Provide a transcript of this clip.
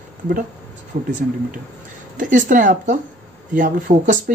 तो बेटा 40 सेंटीमीटर। तो इस तरह आपका यहाँ पे फोकस पे।